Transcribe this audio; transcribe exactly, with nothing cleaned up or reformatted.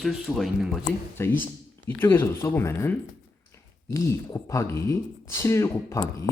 쓸 수가 있는 거지. 자, 이, 이쪽에서도 써보면은 이 곱하기 칠 곱하기.